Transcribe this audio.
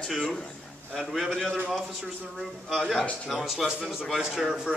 Two. And do we have any other officers in the room? Yeah, Alan Schlesman is the vice chair for